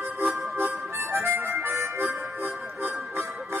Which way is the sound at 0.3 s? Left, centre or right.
Right.